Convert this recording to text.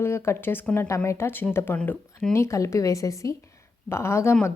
Cut చేసుకున్న టమాటా, చింతపండు అన్నీ కలిపి వేసేసి బాగా.